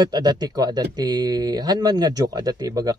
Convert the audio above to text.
Adda ti kua, adda ti, haan man nga joke, adda ti ibagak